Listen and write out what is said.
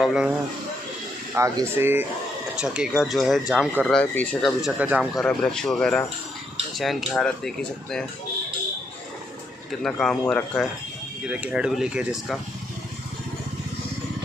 Problem है। आगे से चक्के का जो है जाम कर रहा है, पीछे का भी चक्का जाम कर रहा है, ब्रेक शू वगैरह, चैन की हालत देख ही सकते हैं कितना काम हुआ रखा है। ये देखिए हेड भी लीकेज इसका।